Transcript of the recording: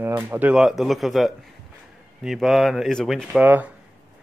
I do like the look of that new bar, and it is a winch bar.